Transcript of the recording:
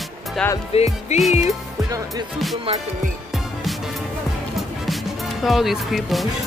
That big beef. We don't get supermarket meat. All these people.